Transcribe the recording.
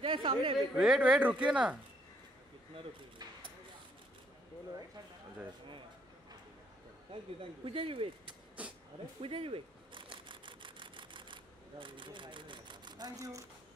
सामने। Wait wait, रुकिए ना। कितना रुकिए? Thank you, thank you. Pooja ji wait, Pooja ji wait. Thank you.